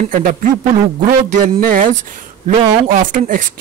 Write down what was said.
And the people who grow their nails long often.